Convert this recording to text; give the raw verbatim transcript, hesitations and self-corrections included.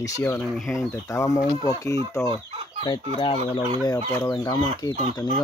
Bendiciones, mi gente. Estábamos un poquito retirados de los videos, pero vengamos aquí, contenido.